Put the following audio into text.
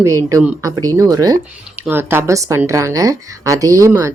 வேண்டும் அப்படின்னு ஒரு தபஸ் பண்ணுறாங்க. அதே மாதிரி.